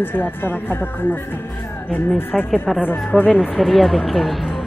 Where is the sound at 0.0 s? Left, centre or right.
Left.